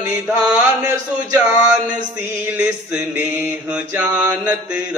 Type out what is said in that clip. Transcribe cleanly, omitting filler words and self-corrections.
निधान सुजान सील स्नेह जानत।